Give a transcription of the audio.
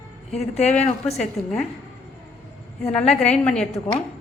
இதுக்கு தேவையான உப்பு சேர்த்துங்க. இதை நல்லா கிரைண்ட் பண்ணி எடுத்துக்குவோம்.